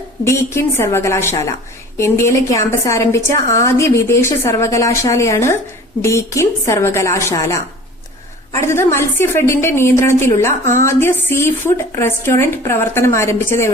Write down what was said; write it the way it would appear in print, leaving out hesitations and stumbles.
Deakin സർവകലാശാല. ഇന്ത്യയിലെ campus ആരംഭിച്ച ആദ്യ വിദേശ സർവകലാശാലയാണ് ഡീക്കിൻ സർവകലാശാല. അടുത്തത് മത്സ്യഫെഡിന്റെ നിയന്ത്രണത്തിലുള്ള ആദ്യ sea food restaurant പ്രവർത്തനം ആരംഭിച്ചത്?